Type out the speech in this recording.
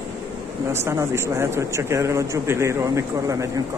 De aztán az is lehet, hogy csak erről a Jubilee-ról, mikor lemegyünk.